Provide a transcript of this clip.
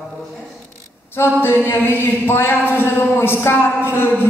Co ty nie widzisz, pajacu, że tu mój skarb siedzi?